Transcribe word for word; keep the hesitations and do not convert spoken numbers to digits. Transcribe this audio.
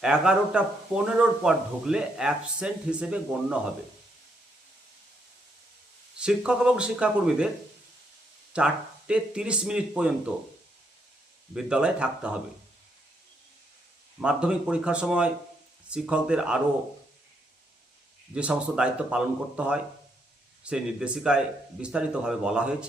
এগারোটা পনেরোর পর ঢুকলে অ্যাবসেন্ট হিসেবে গণ্য হবে। শিক্ষক এবং শিক্ষাকর্মীদের চারটে তিরিশ মিনিট পর্যন্ত বিদ্যালয়ে থাকতে হবে। মাধ্যমিক পরীক্ষার সময় শিক্ষকদের আরও যে সমস্ত দায়িত্ব পালন করতে হয়, সেই নির্দেশিকায় বিস্তারিতভাবে বলা হয়েছে।